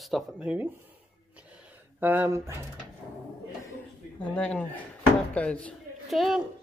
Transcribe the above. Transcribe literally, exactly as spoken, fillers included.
Stop it moving. Um, and then that goes down.